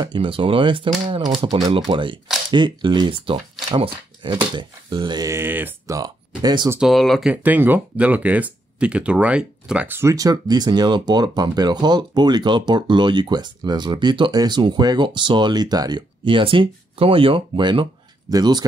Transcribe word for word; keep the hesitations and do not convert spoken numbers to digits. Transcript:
Y me sobró este. Bueno, vamos a ponerlo por ahí. Y listo. Vamos, métete. Listo. Eso es todo lo que tengo de lo que es Ticket to Ride Track Switcher, diseñado por Pampero Hall, publicado por LogiQuest. Les repito, es un juego solitario. Y así como yo, bueno, deduzcan.